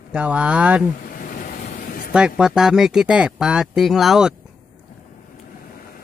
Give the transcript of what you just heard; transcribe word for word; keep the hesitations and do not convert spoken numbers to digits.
Kawan, strike pertama kita pating laut.